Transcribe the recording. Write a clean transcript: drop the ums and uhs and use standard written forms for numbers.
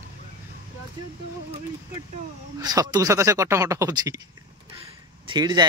ସତକୁ ସତ ସେ କଟମଟ ହଉଛି, ଛିଡ଼ି ଯାଏ।